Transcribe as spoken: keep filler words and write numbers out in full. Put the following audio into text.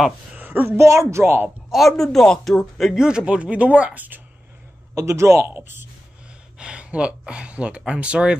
It's my job. I'm the doctor, and you're supposed to be the rest of the jobs. Look, look, I'm sorry if